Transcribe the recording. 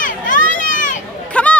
Come on.